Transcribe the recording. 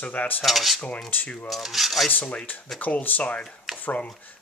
So that's how it's going to isolate the cold side from